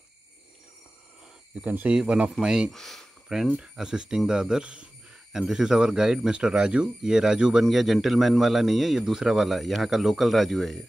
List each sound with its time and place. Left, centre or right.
1.6 s speech: right
2.7 s a man's voice: centre
3.3 s a man's voice: centre